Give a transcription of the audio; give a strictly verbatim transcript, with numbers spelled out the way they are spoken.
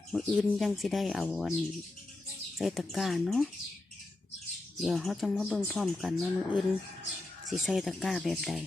มื้ออื่นยังสิได้เอาอัน ใส่ตะกร้าเนาะ เดี๋ยวเราจังมาเบิ่งพร้อมกันว่ามื้ออื่น สิใส่ตะกร้าแบบใด